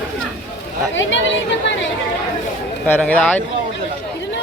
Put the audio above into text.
பாருங்க, இது 1000.